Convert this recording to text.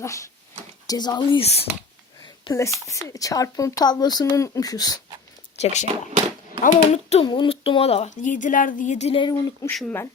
Cezalıyız. Plastik çarpım tablosunu unutmuşuz. Çok şaka. Ama unuttum, o da var. Yedileri unutmuşum ben.